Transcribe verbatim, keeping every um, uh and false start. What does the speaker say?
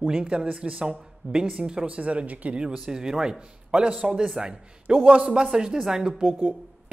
O link tá na descrição, bem simples para vocês adquirir, vocês viram aí. Olha só o design. Eu gosto bastante do design do Poco.